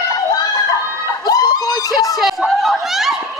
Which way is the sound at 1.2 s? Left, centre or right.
Left.